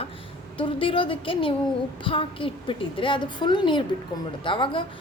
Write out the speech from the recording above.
ತುರಿದಿರೋದಕ್ಕೆ ನೀವು ಉಪ್ಪು ಹಾಕಿ ಇಟ್ಬಿಟ್ಟಿದ್ರೆ ಅದು ಫುಲ್ ನೀರು ಬಿಟ್ಕೊಂಡ್ಬಿಡುತ್ತೆ. ಆವಾಗ.